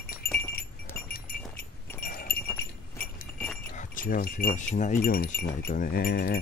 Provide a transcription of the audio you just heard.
鉢合わせはしないようにしないとね。